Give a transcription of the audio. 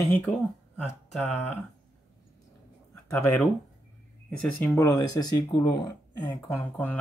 México hasta Perú. Ese símbolo de ese círculo con